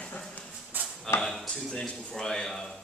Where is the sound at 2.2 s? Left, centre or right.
Centre.